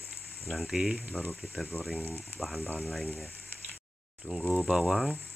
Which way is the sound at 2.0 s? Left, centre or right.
Right.